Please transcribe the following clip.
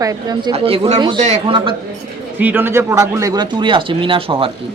5 গ্রাম যে আর এগুলোর মধ্যে এখন আপনার 3 টনের যে প্রোডাক্টগুলো, এগুলো চুরি আসছে মিনা সহ আর কি।